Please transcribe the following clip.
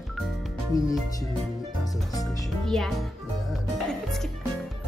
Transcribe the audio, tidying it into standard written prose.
We need to answer this question. Yeah. Yeah.